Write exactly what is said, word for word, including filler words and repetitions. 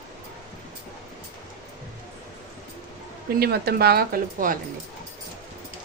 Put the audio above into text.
పిండి మొత్తం బాగా కలుపుకోవాలండి.